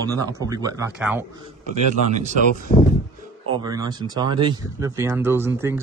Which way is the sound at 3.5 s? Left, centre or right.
Centre.